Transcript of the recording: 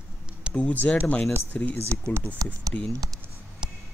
2z minus 3 is equal to 15.